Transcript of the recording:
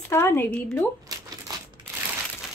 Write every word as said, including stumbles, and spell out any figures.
था navy blue.